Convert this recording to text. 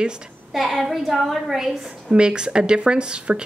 That every dollar raised makes a difference for